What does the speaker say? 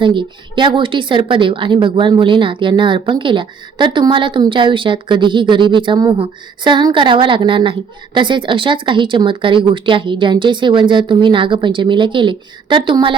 या गोष्टी सर्पदेव आणि भगवान भोलेनाथ यांना अर्पण केल्या तर तुम्हाला तुमच्या आयुष्यात कधीही गरिबीचा मोह सहन करावा लागणार नाही. तसेच अशाच काही चमत्कारी गोष्टी आहेत ज्यांचे सेवन जर तुम्ही नागपंचमीला केले तर तुम्हाला.